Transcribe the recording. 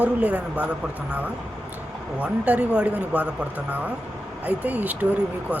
ఎవరు లేరని బాధపడుతున్నావా? ఒంటరి వాడివని బాధపడుతున్నావా? అయితే ఈ స్టోరీ మీకోసం.